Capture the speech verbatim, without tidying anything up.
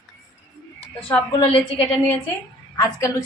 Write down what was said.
তো সবগুলো লেচি কেটে নিয়েছি। আজকে লুচি।